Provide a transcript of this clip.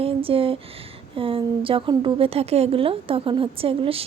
যে যখন ডুবে থাকে এগুলো তখন হচ্ছে এগুলো।